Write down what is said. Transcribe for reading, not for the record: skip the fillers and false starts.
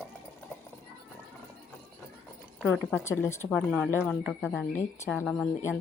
రోటి పచ్చళ్ళు ఇష్టపడిన వాళ్ళే ఉండరు కదండి చాలామంది.